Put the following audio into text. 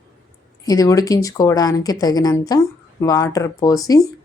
ఇది ఉడికించుకోవడానికి తగినంత వాటర్ పోసి.